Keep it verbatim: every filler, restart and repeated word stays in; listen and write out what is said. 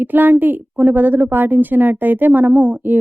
ఇట్లాంటి కొన్ని పద్ధతులు పాటించినట్టయితే మనము ఈ.